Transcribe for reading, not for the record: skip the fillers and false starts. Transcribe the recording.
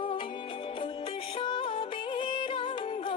উৎসবের।